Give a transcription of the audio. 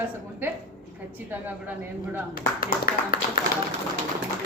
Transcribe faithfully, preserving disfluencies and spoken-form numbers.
అవకాశం ఉంటే ఖచ్చితంగా కూడా నేను కూడా చేస్తానని.